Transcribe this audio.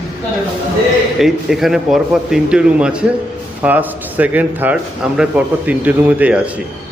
এই এখানে পরপর তিনটে রুম আছে, first, second, third. আমরা পরপর তিনটে রুমেতেই আছি।